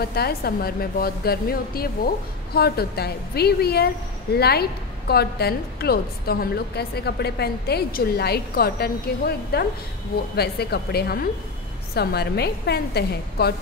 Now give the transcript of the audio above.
पता है समर में बहुत गर्मी होती है, वो हॉट होता है। We wear light cotton clothes. तो हम लोग कैसे कपड़े पहनते हैं? जो लाइट कॉटन के हो एकदम, वो वैसे कपड़े हम समर में पहनते हैं।